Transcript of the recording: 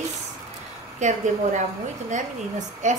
Quero demorar muito, né, meninas?